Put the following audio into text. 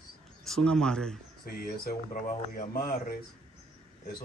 Es un amarre. Sí, ese es un trabajo de amarres. Eso.